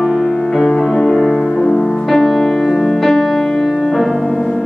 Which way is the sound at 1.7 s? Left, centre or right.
Centre.